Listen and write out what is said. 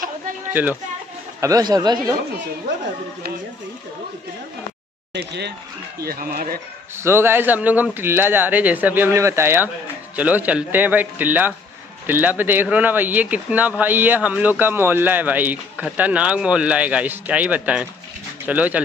चलो अबे सरबा चलो। देखिए ये हमारे। सो गाइस हम लोग टिल्ला जा रहे हैं, जैसे अभी हमने बताया। चलो चलते हैं भाई टिल्ला। टिल्ला पे देख रहे हो ना भाई, ये कितना भाई ये हम लोग का मोहल्ला है भाई, खतरनाक मोहल्ला है गाइस, क्या ही बताएं। चलो चल।